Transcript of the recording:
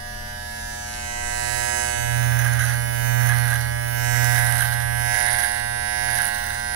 (no speech)